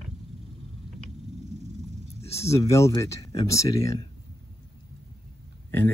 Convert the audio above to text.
This is a velvet obsidian, and